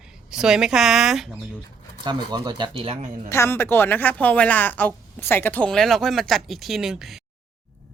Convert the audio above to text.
สวยไหมคะ ยังมาอยู่ถ้าไม่ก่อนก็จัดทีหลังไงนะ ทำไปก่อนนะคะ พอเวลาเอาใส่กระทงแล้วเราค่อยมาจัดอีกทีหนึ่ง